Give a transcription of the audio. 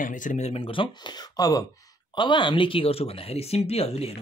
हामीले यसरी मेजरमेन्ट गर्छौँ। अब हामीले के गर्छौँ भन्दाखेरि सिम्पली हजुरले हेर्नु।